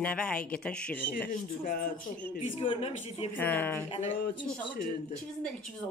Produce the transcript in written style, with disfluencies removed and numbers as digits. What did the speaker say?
Nəvə həqiqətən şirindir. Şirindir, hə, çox şirindir. Biz görməmişik deyə biz Yo, çox İnşallah ki, şirindir. ikimizin də ilkimiz.